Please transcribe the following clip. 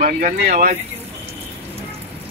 बंद करनी आवाज।